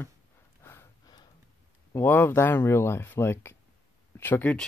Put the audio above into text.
What of that in real life? Like, Chuck E.